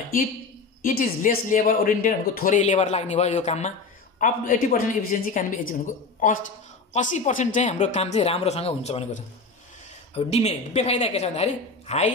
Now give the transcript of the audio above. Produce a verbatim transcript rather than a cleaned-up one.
It it is less labour oriented भनेको थोरै labour लाग्ने भयो यो काममा। Up to eighty percent efficiency can be achieve भनेको असी पर्सेन्ट चाहिँ हाम्रो काम चाहिँ राम्रोसँग हुन्छ भनेको छ। अब डिमे बेफाइदा के छ भन्दाखेरि हाई।